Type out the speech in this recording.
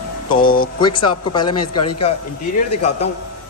तो क्विक से आपको पहले मैं इस गाड़ी का इंटीरियर दिखाता हूँ।